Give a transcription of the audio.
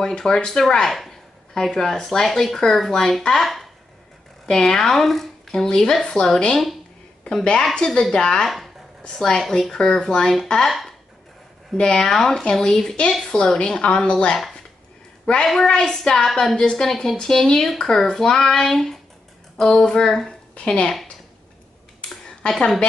Going towards the right. I draw a slightly curved line up, down, and leave it floating. Come back to the dot, slightly curved line up, down, and leave it floating on the left. Right where I stop, I'm just going to continue curved line, over, connect. I come back.